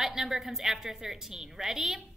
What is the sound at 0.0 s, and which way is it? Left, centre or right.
A woman's voice, centre.